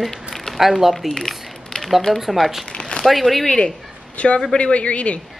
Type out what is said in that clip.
I love these. Love them so much. Buddy, what are you eating? Show everybody what you're eating.